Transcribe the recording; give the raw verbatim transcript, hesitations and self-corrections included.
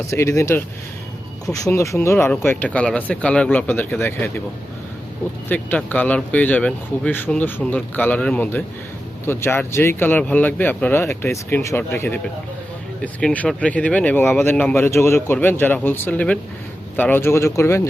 আছে। এই ডিজাইনটার খুব সুন্দর সুন্দর আরও কয়েকটা কালার আছে, কালারগুলো আপনাদেরকে দেখায় দিব। প্রত্যেকটা কালার পেয়ে যাবেন খুবই সুন্দর সুন্দর কালারের মধ্যে। তো যার যেই কালার ভালো লাগবে আপনারা একটা স্ক্রিনশট রেখে দেবেন, স্ক্রিনশট রেখে দিবেন এবং আমাদের নাম্বারে যোগাযোগ করবেন। যারা হোলসেল নেবেন তারাও যোগাযোগ করবেন।